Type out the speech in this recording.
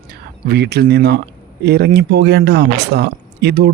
വീട്ടിൽ നിന്ന് ഇറങ്ങിപ്പോകേണ്ട അവസ്ഥ.